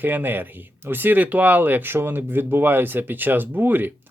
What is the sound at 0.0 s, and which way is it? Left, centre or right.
Speech, right.